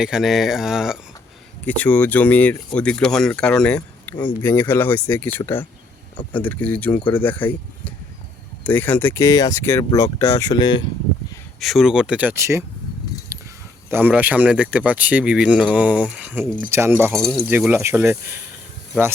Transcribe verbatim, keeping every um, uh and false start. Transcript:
এখানে কিছু জমির অধিগ্রহণের কারণে ভেঙে ফেলা হয়েছে কিছুটা, আপনাদেরকে যদি জুম করে দেখাই। তো এখান থেকেই আজকের ব্লগটা আসলে শুরু করতে চাচ্ছি। তো আমরা সামনে দেখতে পাচ্ছি বিভিন্ন যানবাহন, যেগুলো আসলে রাস্তা।